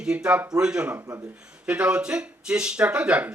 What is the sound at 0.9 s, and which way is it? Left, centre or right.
Speech, right.